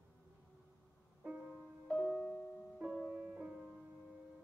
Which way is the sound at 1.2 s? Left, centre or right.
Right.